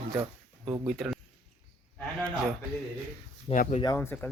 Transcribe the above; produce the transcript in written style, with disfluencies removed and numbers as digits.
જો કૂતરા જો ને આપણે જવાનું છે.